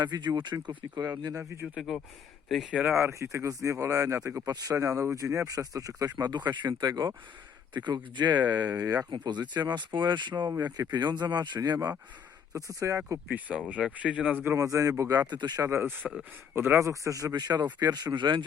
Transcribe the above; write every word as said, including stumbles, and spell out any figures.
Nienawidził uczynków Nikolaja, on nienawidził tego, tej hierarchii, tego zniewolenia, tego patrzenia na ludzi nie przez to, czy ktoś ma Ducha Świętego, tylko gdzie, jaką pozycję ma społeczną, jakie pieniądze ma, czy nie ma. To co, co Jakub pisał, że jak przyjdzie na zgromadzenie bogaty, to siada, od razu chcesz, żeby siadał w pierwszym rzędzie.